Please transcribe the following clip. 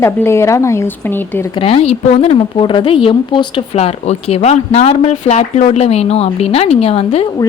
Double லேயராக நான் use பண்ணிகிட்டு இருக்கிறேன். இப்போ வந்து நம்ம போடுறது எம்போஸ்ட் ஃப்ளார், ஓகேவா? நார்மல் ஃப்ளாட் லோடில் வேணும் அப்படின்னா நீங்கள் வந்து உள்ள